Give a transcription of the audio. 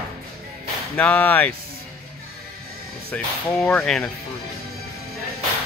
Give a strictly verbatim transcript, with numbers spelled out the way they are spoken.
Nice. Let's say four and a three.